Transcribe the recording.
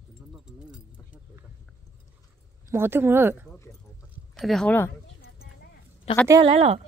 Một thứ một rồi. Tại vì hậu rồi. Là cái té lấy rồi.